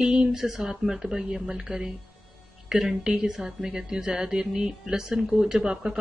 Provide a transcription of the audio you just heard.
3 से 7 मरतबा ये अमल करें, गारंटी के साथ मैं कहती हूँ ज़्यादा देर नहीं। लहसुन को जब आपका